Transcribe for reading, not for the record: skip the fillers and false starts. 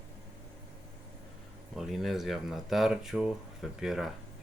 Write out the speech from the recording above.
Molinezja w natarciu wybiera.